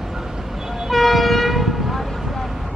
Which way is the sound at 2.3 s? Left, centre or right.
Centre.